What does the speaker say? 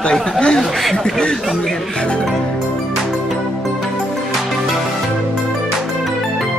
Ang.